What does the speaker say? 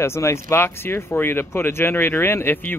Has a nice box here for you to put a generator in if you